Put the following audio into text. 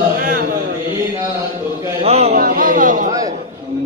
Medina तो करेंगे।